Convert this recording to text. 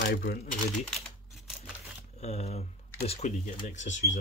Vibrant already. Let's quickly get the accessories.